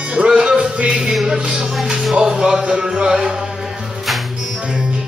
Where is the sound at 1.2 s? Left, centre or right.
Centre.